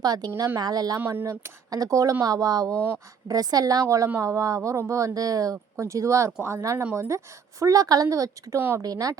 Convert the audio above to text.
பார்த்திங்கன்னா மேலெல்லாம் மண் அந்த கோலமாவாகவும் ட்ரெஸ் எல்லாம் கோலமாவாகவும் ரொம்ப வந்து கொஞ்சம் இதுவாக இருக்கும். அதனால் நம்ம வந்து ஃபுல்லாக கலந்து வச்சுக்கிட்டோம் அப்படின்னா.